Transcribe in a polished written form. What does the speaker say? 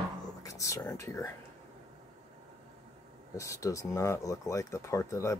I'm a little concerned here. This does not look like the part that I